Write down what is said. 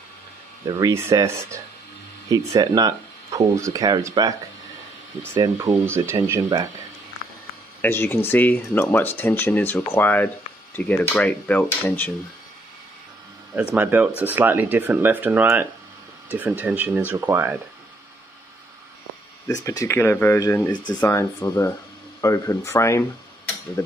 The recessed heatset nut pulls the carriage back, which then pulls the tension back. As you can see, not much tension is required to get a great belt tension. As my belts are slightly different left and right, different tension is required. This particular version is designed for the open frame, where the